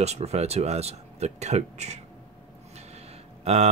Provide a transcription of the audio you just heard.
Just referred to as the coach.